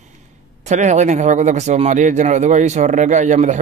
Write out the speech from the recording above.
Taliyaha ciidanka xoogga dalka Soomaaliyeed, Jenaraal Odowaa Yuusuf Raage, ayaa madax.